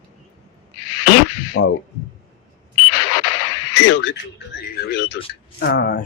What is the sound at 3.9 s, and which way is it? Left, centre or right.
Speech, left.